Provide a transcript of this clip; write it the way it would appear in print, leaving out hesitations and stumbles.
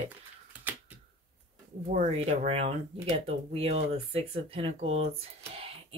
Worried around. You got the Wheel, the Six of Pentacles,